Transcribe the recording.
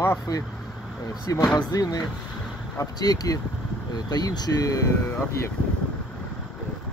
Мафи, всі магазини, аптеки та інші об'єкти.